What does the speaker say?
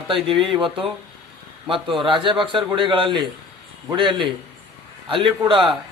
ಇದ್ದೀವಿ ಇವತ್ತು. ಮತ್ತು ರಾಜಬಕ್ಸರ್ ಗುಡಿಯಲ್ಲಿ ಅಲ್ಲಿ ಕೂಡ.